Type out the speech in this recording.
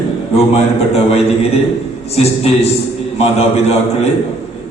ബഹുമാനപ്പെട്ട വൈദികരെ, സിസ്റ്റേഴ്സ്, മാതാപിതാക്കളെ.